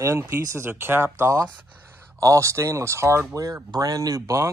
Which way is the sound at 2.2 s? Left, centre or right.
Right.